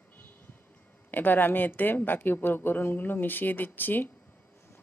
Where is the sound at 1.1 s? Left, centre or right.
Left.